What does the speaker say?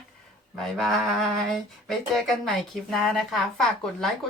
บ๊ายบายไว้เจอกันใหม่คลิปหน้านะคะ ฝากกดไลค์กด